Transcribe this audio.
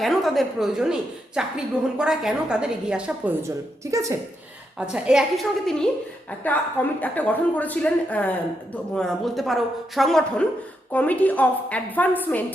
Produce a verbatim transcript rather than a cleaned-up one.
কেন তাদের প্রয়োজনই, চাকরি গ্রহণ করা কেন তাদের এগিয়ে আসা প্রয়োজন, ঠিক আছে? আচ্ছা, এই একই সঙ্গে তিনি একটা কমিটি একটা গঠন করেছিলেন, আহ, বলতে পারো সংগঠন, committee of advancement.